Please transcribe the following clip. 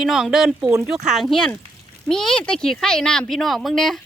พี่น้องเดิ่นปูนอยู่ข้างเฮียน มีแต่ขี้ไคน้ำพี่น้องเบิ่งแหน่